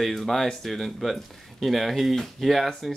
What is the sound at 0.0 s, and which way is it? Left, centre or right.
Speech, centre.